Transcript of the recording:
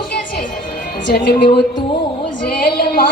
કે છે? જન્મ્યો તું જેલમાં.